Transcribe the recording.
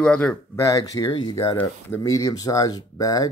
Two other bags here. You got the medium-sized bag.